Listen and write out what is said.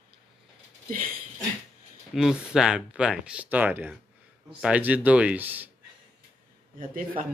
Não sabe, pai, que história. Pai de dois. Já tem faz.